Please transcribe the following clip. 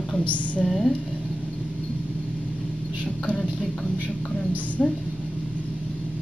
بزاف، شكرا لكم، شكرا بزاف.